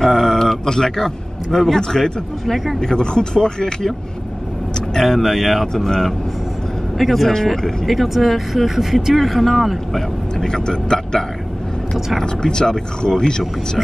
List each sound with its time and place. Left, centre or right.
0.0 s a man's voice: centre
5.0 s speech: centre
7.0 s speech: centre
10.4 s speech: left
12.4 s speech: left